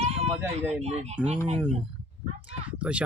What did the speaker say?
મજા આવી જાય એમને. તો.